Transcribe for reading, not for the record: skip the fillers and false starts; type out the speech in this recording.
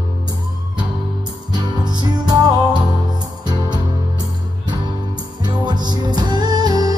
What you lost and what you had.